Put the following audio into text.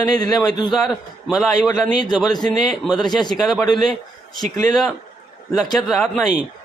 दिलेल्या माहितीनुसार, मला आईवडिलांनी जबरदस्तीने मदरशात शिकायला पाठवले. शिकलेलं लक्षात राहत नाही.